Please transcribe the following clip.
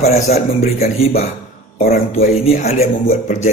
Pada saat memberikan hibah, orang tua ini ada yang membuat perjanjian.